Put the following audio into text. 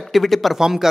Activity perform कर।